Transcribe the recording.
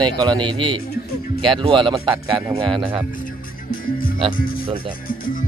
ในกรณีที่ แก๊สรั่วแล้วมันตัดการทำงานนะครับ อ่ะต้นจับ